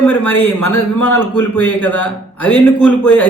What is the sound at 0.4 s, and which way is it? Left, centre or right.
Speech, left.